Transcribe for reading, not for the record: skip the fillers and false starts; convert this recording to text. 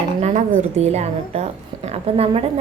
എണ്ണണ ധൃതിയിലാണ് കേട്ടോ. അപ്പം നമ്മുടെ.